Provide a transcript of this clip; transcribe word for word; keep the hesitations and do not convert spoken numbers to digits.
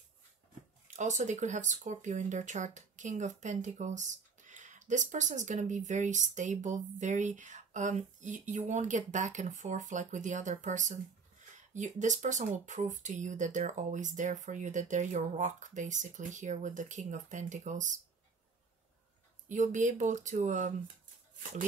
Also, they could have Scorpio in their chart, King of Pentacles. This person is gonna be very stable, very, um, you, you won't get back and forth like with the other person. You, this person will prove to you that they're always there for you, that they're your rock, basically, here with the King of Pentacles. You'll be able to um,